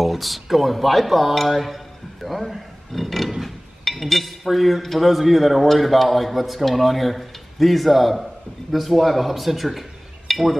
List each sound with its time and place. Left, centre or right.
0.0 s speech: centre